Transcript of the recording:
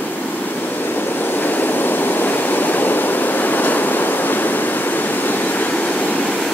(no speech)